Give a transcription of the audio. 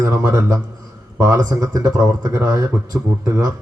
നടന്മാരല്ല, ബാലസംഘത്തിന്റെ പ്രവർത്തകരായ കൊച്ചു കൂട്ടുകാർ.